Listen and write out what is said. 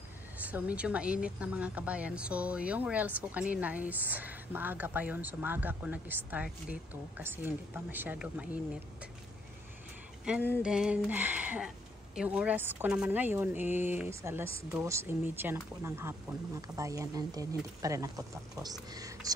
So medyo mainit na, mga kabayan. So yung reels ko kanina is maaga pa yon. So maaga ko nag-start dito kasi hindi pa masyado mainit. And then yung oras ko naman ngayon is alas 2:30 na po ng hapon, mga kabayan. And then hindi pa rin ako tapos. So